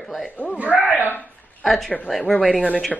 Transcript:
Ooh. Mariah! A triplet. We're waiting on a triplet.